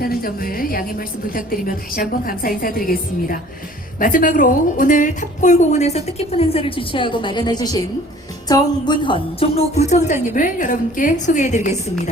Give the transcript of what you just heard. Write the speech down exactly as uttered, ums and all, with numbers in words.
하는 점을 양해 말씀 부탁드리며 다시 한번 감사 인사드리겠습니다. 마지막으로 오늘 탑골공원에서 뜻깊은 행사를 주최하고 마련해주신 정문헌 종로구청장님을 여러분께 소개해드리겠습니다.